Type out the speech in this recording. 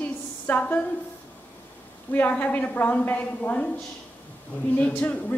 27th, we are having a brown bag lunch. You need to